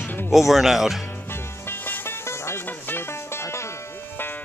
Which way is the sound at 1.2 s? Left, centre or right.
Left.